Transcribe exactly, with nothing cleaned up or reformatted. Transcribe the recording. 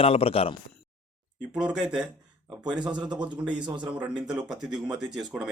అంచనాల ప్రకారం. ఇప్పటివరకు అయితే పోయిన సంవత్సరంతో పోల్చుకుంటే ఈ సంవత్సరం రెండింతలు పత్తి దిగుమతి చేసుకోవడం.